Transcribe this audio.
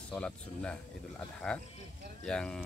Sholat Sunnah Idul Adha yang